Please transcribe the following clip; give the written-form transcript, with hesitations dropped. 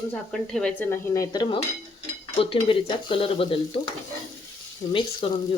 झाकण ठेवायचं नाही, नाहीतर मग कोथिंबीरीचा कलर बदलतो. हे मिक्स करून घेऊ.